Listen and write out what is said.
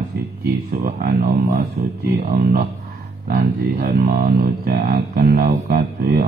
Siji subhanallah suci Allah tanzihan menyucikaken lau kaduwe.